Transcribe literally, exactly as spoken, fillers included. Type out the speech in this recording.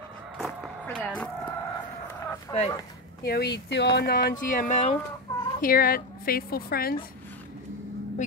For them. But yeah, we do all non G M O here at Faithful Friends. We